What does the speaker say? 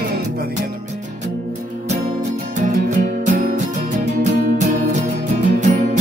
By the enemy.